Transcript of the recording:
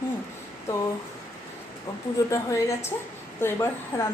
তো পুজোটা হয়ে গেছে, তো এবার।